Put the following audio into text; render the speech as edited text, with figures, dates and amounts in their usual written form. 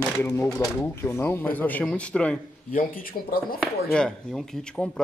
Modelo novo da LuK ou não, mas eu achei muito estranho. E é um kit comprado na Ford, né? É, e um kit comprado.